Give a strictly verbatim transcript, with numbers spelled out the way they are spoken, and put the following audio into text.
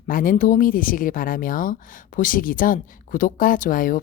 많은 도움이 되시길 바라며 보시기 전 구독과 좋아요.